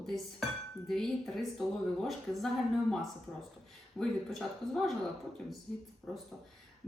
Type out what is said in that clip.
Десь 2-3 столові ложки з загальної маси просто. Ви від початку зважили, а потім звідти просто.